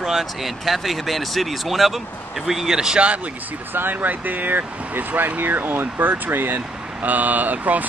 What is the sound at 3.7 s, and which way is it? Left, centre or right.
Speech, right.